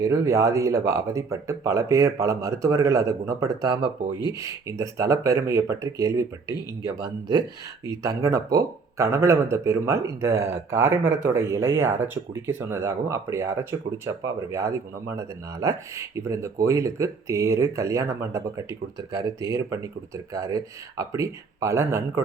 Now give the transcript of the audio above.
பெரு வியாதியில் அவதிப்பட்டு பல பேர் பல மருத்துவர்கள் அதை குணப்படுத்தாமல் போய் இந்த ஸ்தல பெருமையை பற்றி கேள்விப்பட்டு இங்கே வந்து தங்கினப்போ கனவுல வந்த பெருமாள் இந்த காரை மரத்தோட இலையை அரைச்சி குடிக்க சொன்னதாகவும், அப்படி அரைச்சி குடித்தப்போ அவர் வியாதி குணமானதுனால இவர் இந்த கோயிலுக்கு தேர், கல்யாண மண்டபம் கட்டி கொடுத்துருக்காரு, தேர் பண்ணி கொடுத்துருக்காரு. அப்படி பல நன்கொடை.